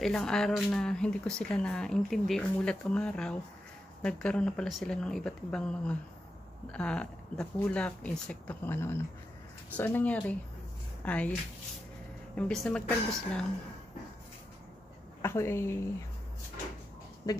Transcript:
Ilang araw na hindi ko sila naintindi, umulat umaraw, nagkaroon na pala sila ng iba't ibang mga dakulak, insekto, kung ano-ano. So, anong nangyari ay, imbis na magtalbos lang, ako ay